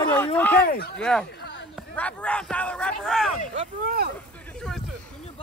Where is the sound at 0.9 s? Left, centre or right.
Centre.